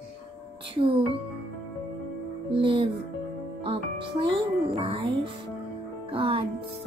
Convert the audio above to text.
To live a plain life, God.